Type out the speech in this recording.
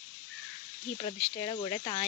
ഈ പ്രതിഷ്ഠയുടെ കൂടെ.